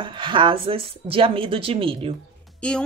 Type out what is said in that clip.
rasas de amido de milho e 1